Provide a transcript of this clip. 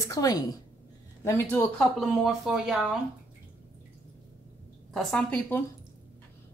Clean. Let me do a couple of more for y'all. Because some people,